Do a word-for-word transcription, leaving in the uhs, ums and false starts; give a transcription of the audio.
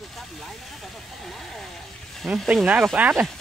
ទិញណាក៏ស្អាតដែរ។